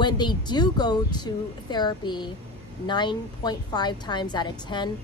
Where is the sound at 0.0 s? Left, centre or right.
Centre.